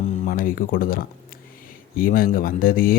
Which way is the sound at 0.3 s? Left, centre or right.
Left.